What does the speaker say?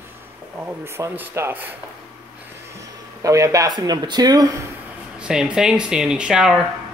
All of your fun stuff. Now we have bathroom number 2. Same thing, standing shower.